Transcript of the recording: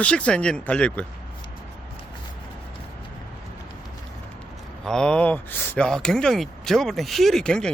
6 엔진 달려 있고요. 아, 야, 굉장히 제가 볼 때 휠이 굉장히.